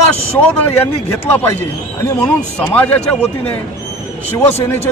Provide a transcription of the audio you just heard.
शोध यांनी घेतला पाहिजे आणि म्हणून समाजाच्या वतीने शिवसेनेचे.